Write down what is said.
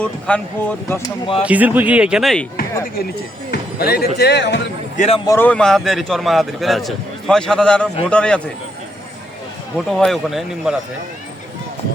খানপুর 10 নম্বর। খিজিরপুর কি এখানেই? ওদিকে নিচে, মানে এটা হচ্ছে আমাদের গ্রাম বড় ওই মাহাদেরি, চর মাহাদেরি, প্রায় 6-7 হাজার ভোটারই আছে, ভোটও হয় ওখানে, নিম্বার আছে।